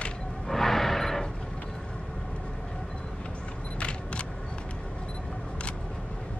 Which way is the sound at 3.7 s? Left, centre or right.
Left.